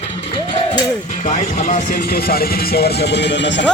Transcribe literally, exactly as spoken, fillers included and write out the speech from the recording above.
काय झाला असेल तो साडेतीनशे वर्षापूर्वी रणसंग्राम.